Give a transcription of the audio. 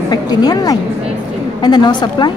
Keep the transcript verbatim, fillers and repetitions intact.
Pectineal line. And the nerve supply.